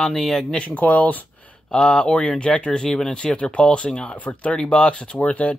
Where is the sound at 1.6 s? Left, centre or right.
Centre.